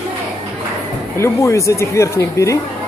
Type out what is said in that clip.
Любую из этих верхних бери.